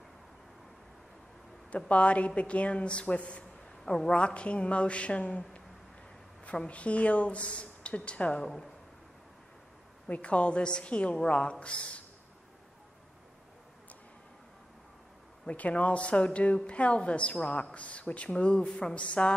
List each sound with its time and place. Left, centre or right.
1.9 s speech: left
6.4 s speech: left
10.0 s speech: left
15.4 s speech: left